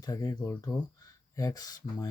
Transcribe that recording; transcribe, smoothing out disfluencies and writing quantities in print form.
থাকে equal to x.